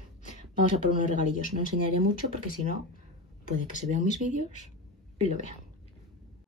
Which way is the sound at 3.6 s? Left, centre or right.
Left.